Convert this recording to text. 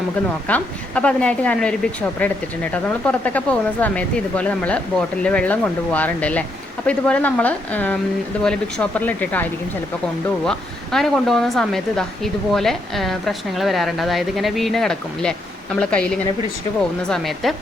നമുക്ക് നോക്കാം. അപ്പോൾ അതിനായിട്ട് ഞാനൊരു ബിഗ് ഷോപ്പർ എടുത്തിട്ടുണ്ട് കേട്ടോ. നമ്മൾ പുറത്തൊക്കെ പോകുന്ന സമയത്ത് ഇതുപോലെ നമ്മൾ ബോട്ടിലിൽ വെള്ളം കൊണ്ടുപോകാറുണ്ട് അല്ലേ. അപ്പോൾ ഇതുപോലെ നമ്മൾ ഇതുപോലെ ബിഗ് ഷോപ്പറിൽ ഇട്ടിട്ടായിരിക്കും ചിലപ്പോൾ കൊണ്ടുപോവുക. അങ്ങനെ കൊണ്ടുപോകുന്ന സമയത്ത് ഇതാ ഇതുപോലെ പ്രശ്നങ്ങൾ വരാറുണ്ട്. അതായത് ഇങ്ങനെ വീണ് കിടക്കും അല്ലേ, നമ്മൾ കയ്യിലിങ്ങനെ പിടിച്ചിട്ട് പോകുന്ന സമയത്ത്.